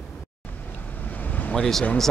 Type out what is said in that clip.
我哋上山。